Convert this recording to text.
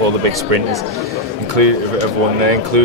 All the big sprinters, include everyone there, including.